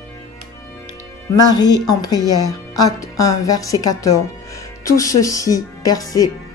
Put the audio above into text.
Marie en prière, Acte 1, verset 14. Tout ceci.